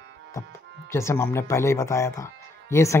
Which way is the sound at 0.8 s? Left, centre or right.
Centre.